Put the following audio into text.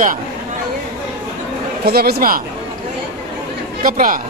ꯐꯖꯕ꯭ꯔꯥ ꯁꯤꯃ? ꯀꯞꯄ꯭ꯔꯥ?